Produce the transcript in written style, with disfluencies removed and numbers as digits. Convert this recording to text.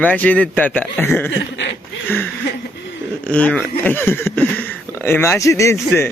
Imashi nitata? Imashi dice?